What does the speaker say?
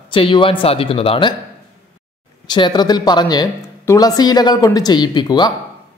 ചെയ്യുവാൻ സാധിക്കുന്നതാണ്. ക്ഷേത്രത്തിൽ പറഞ്ഞ് തുളസിയിലകൾ കൊണ്ട് ചെയ്യിപ്പിക്കുക.